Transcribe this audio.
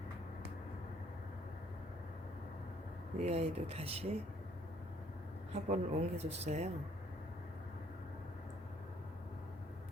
이 아이도 다시 화분을 옮겨줬어요.